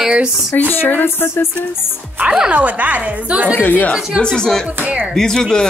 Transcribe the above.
Are you sure that's what this is? I don't know what that is. Those are the things that you have to blow up with air. This is it. These are the